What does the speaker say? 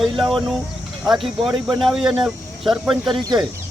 મહિલાઓનું આખી બોડી બનાવી અને સરપંચ તરીકે.